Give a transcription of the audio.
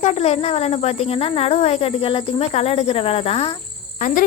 வயக்காட்டில் என்ன வேலைன்னு பார்த்தீங்கன்னா, நடுவு வயக்காட்டுக்கு எல்லாத்துக்குமே களை எடுக்கிற வேலை தான்.